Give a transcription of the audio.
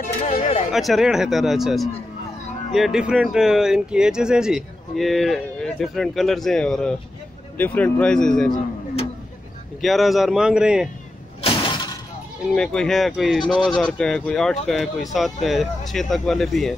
अच्छा, रेट है तेरा। अच्छा, ये डिफरेंट इनकी एजेस हैं जी, ये डिफरेंट कलर्स हैं और डिफरेंट प्राइजेस हैं जी। 11,000 मांग रहे हैं। इनमें कोई है, कोई 9,000 का है, कोई 8 का है, कोई 7 का है, 6 तक वाले भी हैं।